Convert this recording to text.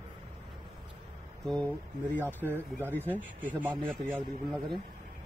तो मेरी आपसे गुजारिश है कि इसे मारने का प्रयास बिल्कुल ना करें।